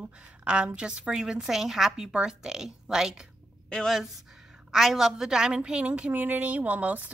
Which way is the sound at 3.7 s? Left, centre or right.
Centre.